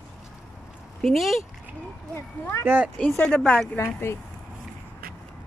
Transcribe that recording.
Fini? You have more? The inside the bag na take.